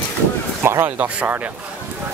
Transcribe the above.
马上就到12点了。